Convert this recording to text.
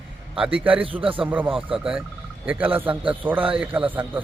अधिकारी सुद्धा संभ्रमावस्थेत आहे. एकाला सांगतात सोडा, एकाला सांगतात.